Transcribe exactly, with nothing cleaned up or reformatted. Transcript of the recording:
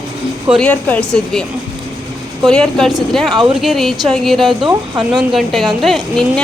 Courier ಕಳಿಸಿದ್ವಿ. Courier ಕಳಿಸಿದ್ರೆ ಅವ್ರಿಗೆ reach ಆಗಿರೋದು ಹನ್ನೊಂದು ಗಂಟೆಗೆ, ಅಂದರೆ ನಿನ್ನೆ.